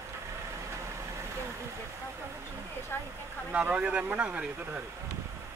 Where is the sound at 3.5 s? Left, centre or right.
Centre.